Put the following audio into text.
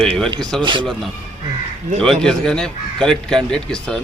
ఎవరికి ఇస్తారో తెలియదు నాకు. ఎవరికి ఇస్తే కానీ కరెక్ట్ క్యాండిడేట్కి ఇస్తారని.